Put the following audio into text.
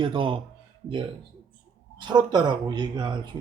더 이제 새롭다라고 얘기할 수.